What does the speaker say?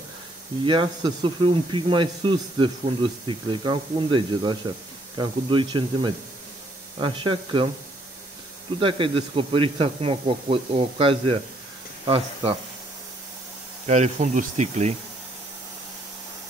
Ea să sufle un pic mai sus de fundul sticlei, cam cu un deget, așa, cam cu 2 cm. Așa că, tu dacă ai descoperit acum cu ocazia asta, care e fundul sticlei,